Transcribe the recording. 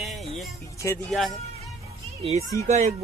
ये पीछे दिया है एसी का एक।